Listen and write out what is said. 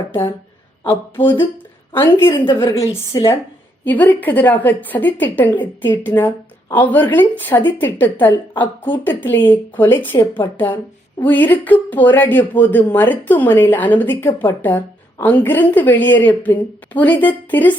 அப்போது அங்கிருந்தவர்களில் சிலர் இவருக்கு எதிராக சதித்திட்டங்களை தீட்டினார். அவர்களின் சதி திட்டத்தால் அக்கூட்டத்திலேயே கொலை செய்யப்பட்டார். உயிருக்கு போராடிய போது மருத்துவமனையில் அனுமதிக்கப்பட்டார். அங்கிருந்து வெளியேறிய பின் புனித திரு.